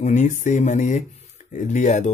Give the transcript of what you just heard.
से ही मैंने ये लिया है।